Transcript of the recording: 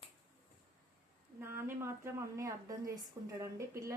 నాని మాత్రం అన్నీ అర్థం చేసుకుంటాడండి. పిల్లలు.